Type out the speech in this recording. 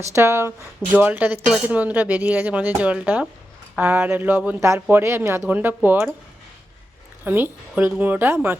মাছটা জলটা দেখতে পাচ্ছেন বন্ধুরা, বেরিয়ে গেছে মাছের জলটা। আর লবণ, তারপরে আমি আধ ঘন্টা পর আমি হলুদ গুঁড়োটা।